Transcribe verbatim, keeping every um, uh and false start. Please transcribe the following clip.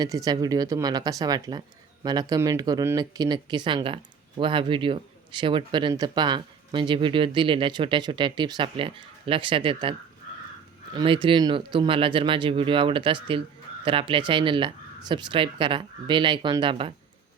नथीचा video तुम्हाला कसा वाटला मला कमेंट करून नक्की नक्की सांगा व हा व्हिडिओ शेवटपर्यंत पहा, म्हणजे व्हिडिओत दिलेल्या छोट्या छोट्या टिप्स आपल्या लक्षात येतात. मैत्रिणींनो, तुम्हाला जर माझे व्हिडिओ आवडत असतील तर आपल्या चॅनलला सबस्क्राईब करा, बेल आयकॉन दाबा.